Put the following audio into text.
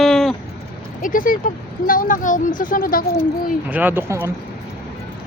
Eh kasi pag nauna ka, susunod ako, unggoy. Masyado kang ano.